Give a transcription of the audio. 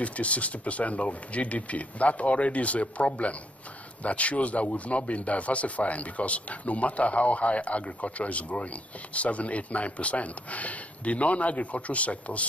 50, 60% of GDP. That already is a problem that shows that we've not been diversifying, because no matter how high agriculture is growing, 7, 8, 9%, the non-agricultural sectors